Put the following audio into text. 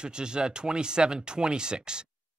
Which is 27-26.